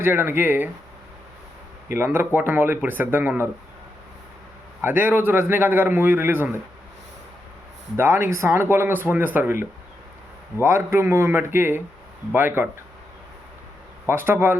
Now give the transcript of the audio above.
చేయడానికి వీళ్ళందరూ కూటమి వాళ్ళు ఇప్పుడు సిద్ధంగా ఉన్నారు. అదే రోజు రజనీకాంత్ గారి మూవీ రిలీజ్ ఉంది, దానికి సానుకూలంగా స్పందిస్తారు వీళ్ళు. War 2 మూవ్మెంట్కి boycott. First of all.